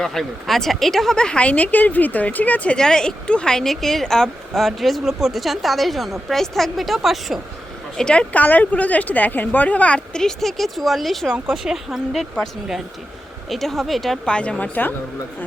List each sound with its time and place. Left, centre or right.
0.0 s speech: centre; by 2.7 s left
2.7 s speech: centre
7.9 s speech: centre
13.5 s speech: centre
14.3 s speech: centre